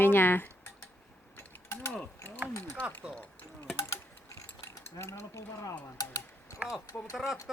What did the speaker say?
แม่ยา Joo, se on. Kato. Mehän lopun varaavan. Loppu, mutta.